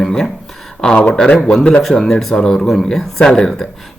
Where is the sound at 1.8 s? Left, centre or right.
Centre.